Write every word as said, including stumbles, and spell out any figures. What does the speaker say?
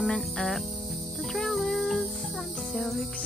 Up the trellis. I'm so excited.